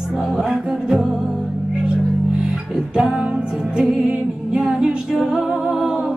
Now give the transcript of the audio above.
Слова как дождь, и там, где ты меня не ждешь.